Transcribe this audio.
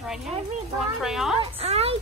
Right here. You want crayons?